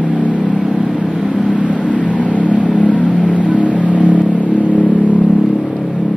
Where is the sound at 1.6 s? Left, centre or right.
Left.